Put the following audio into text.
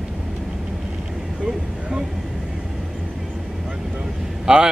Cool. All right.